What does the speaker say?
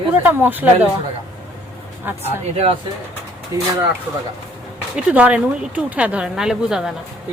পুরোটা মশলা দেওয়া। টাকা। আচ্ছা, আর এটা আছে 3800 টাকা। একটু ধরেন, একটু উঠায় ধরেন, নাহলে বোঝা যায় না।